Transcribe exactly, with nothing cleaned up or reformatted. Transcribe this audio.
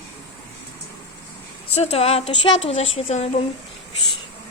Co to? A, to światło zaświecone, bo mi.